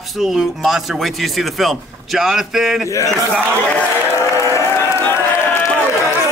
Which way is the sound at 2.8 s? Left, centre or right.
Left.